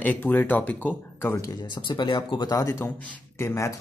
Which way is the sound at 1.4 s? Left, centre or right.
Left.